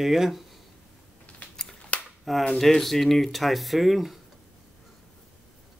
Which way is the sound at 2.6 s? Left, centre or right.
Centre.